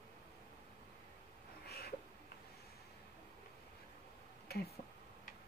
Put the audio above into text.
Okay,